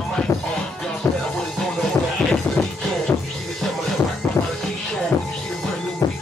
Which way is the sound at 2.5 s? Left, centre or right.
Left.